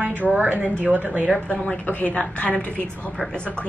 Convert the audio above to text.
My drawer and then deal with it later, but then I'm like, okay, that kind of defeats the whole purpose of cleaning.